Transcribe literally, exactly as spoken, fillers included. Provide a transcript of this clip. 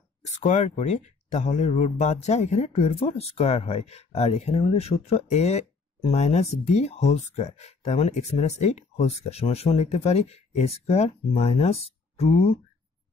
Square করি তাহলে root বাদ যায়, এখানে টুয়েলভ স্কোয়ার হয়। আর এখানে আমাদের সূত্র A minus B whole square, তার মানে X minus eight whole square সমান সমান লিখতে পারি এ square minus two.